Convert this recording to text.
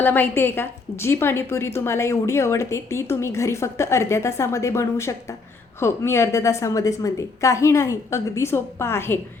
मला माहिती आहे का, जी पाणीपुरी तुम्हाला एवढी आवडते ती तुम्ही घरी फक्त अर्ध्या तासामध्ये बनवू शकता. हो, मी अर्ध्या तासामध्येच म्हणते, काही नाही, अगदी सोपं आहे.